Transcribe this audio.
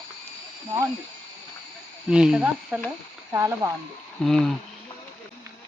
బాగుంది కదా, అసలు చాలా బాగుంది.